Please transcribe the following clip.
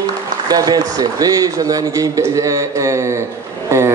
Bebendo cerveja, não é ninguém.